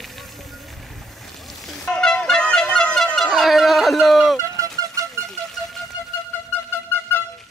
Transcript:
Vai Lollo!